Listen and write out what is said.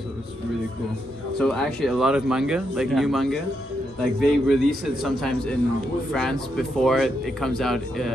So it's really cool. So actually a lot of manga, like new manga, like they release it sometimes in France before it comes out